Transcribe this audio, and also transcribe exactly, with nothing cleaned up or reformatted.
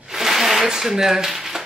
Dan gaan we met z'n... Uh,